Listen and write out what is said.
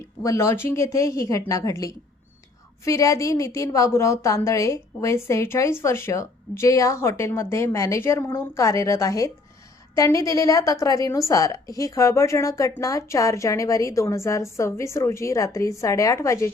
व लॉजिंग येथे ही घटना घडली. फिर्यादी नितीन बाबूराव तांदळे, वय 46 वर्ष, जे या हॉटेलमध्ये मॅनेजर म्हणून कार्यरत आहेत. त्यांनी दिलेल्या तक्रारीनुसार ही खळबळजनक घटना 4 जानेवारी 2026 रोजी रात्री 8:30 वाजेच्या.